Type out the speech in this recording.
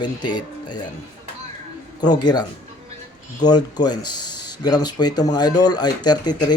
28. Ayan. Krugerrand. Gold coins. Grams po ito, mga idol, ay 33.